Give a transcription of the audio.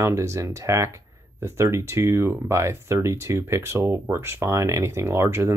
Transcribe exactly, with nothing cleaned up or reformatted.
Is intact. The thirty-two by thirty-two pixel works fine. Anything larger than